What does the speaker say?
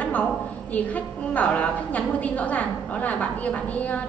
Máu thì khách bảo là khách nhắn một tin rõ ràng đó là bạn kia bạn ấy.